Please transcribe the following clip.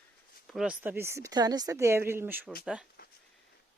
Burası da bir tanesi de devrilmiş burada.